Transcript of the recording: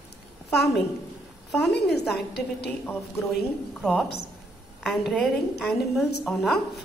Farming. Farming is the activity of growing crops and rearing animals on a